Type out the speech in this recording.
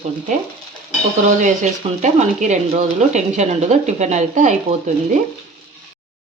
ఒకరోజు వేసేసుకుంటే మనకి 2 రోజులు టెన్షన్ ఉండదు, టిఫిన్ అయితే అయిపోతుంది.